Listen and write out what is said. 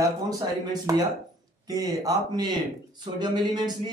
कौन सा एलिमेंट्स लिया कि आपने सोडियम एलिमेंट्स लिया।